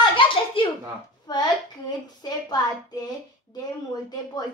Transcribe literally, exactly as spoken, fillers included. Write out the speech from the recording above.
Gata, știu! Da. Fă cât se poate de multe poze.